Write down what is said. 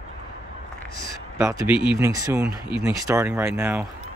It's about to be evening soon. Evening starting right now.